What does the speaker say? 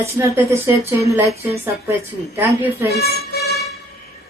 నచ్చినట్టయితే షేర్ చేయండి, లైక్ చేయండి, సబ్స్క్రైబ్ చేయండి. Thank you friends.